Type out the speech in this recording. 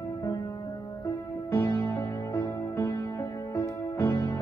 (no speech)